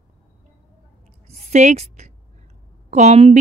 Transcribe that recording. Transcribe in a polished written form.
Sixth,